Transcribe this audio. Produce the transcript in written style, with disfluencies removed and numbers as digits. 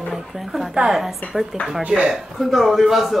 My grandfather has a birthday party. 큰딸 어디 갔어?